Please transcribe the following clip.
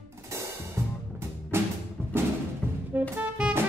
(no speech)